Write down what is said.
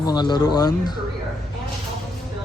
Mga laruan.